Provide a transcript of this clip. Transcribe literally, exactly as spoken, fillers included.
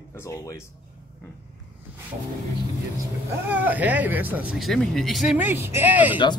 As always. Ah, hey, wer ist das? Ich sehe mich nicht. Ich sehe mich! Hey! Also das.